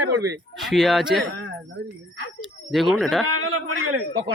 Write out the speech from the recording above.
শুয়ে আছে, দেখুন এটা।